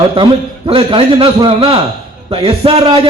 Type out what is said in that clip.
அவர் தமிழ் கலைஞர் என்ன சொன்னார்னா, எஸ்.ஆர். ராஜா.